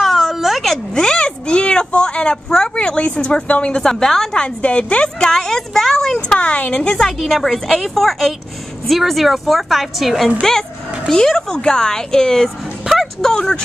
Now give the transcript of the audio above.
Look at this beautiful, and appropriately, since we're filming this on Valentine's Day, this guy is Valentine, and his ID number is A4800452, and this beautiful guy is part golden